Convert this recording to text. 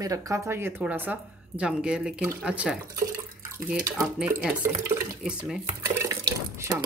रखा था, ये थोड़ा सा जम गया, लेकिन अच्छा है। ये आपने ऐसे इसमें शामिल।